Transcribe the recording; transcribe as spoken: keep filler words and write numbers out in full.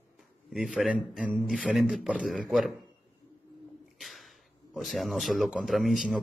Diferen- en diferentes partes del cuerpo. O sea, no solo contra mí, sino